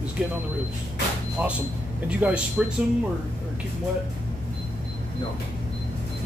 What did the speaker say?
Is getting on the ribs. Awesome. And do you guys spritz them or keep them wet? No.